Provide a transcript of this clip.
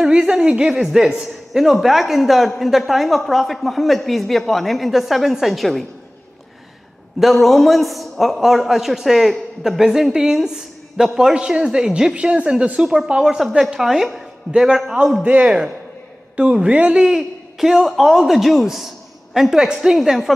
The reason he gave is this. You know, back in the time of Prophet Muhammad, peace be upon him, in the 7th century, the Romans, or I should say the Byzantines, the Persians, the Egyptians, and the superpowers of that time, they were out there to really kill all the Jews and to extinct them from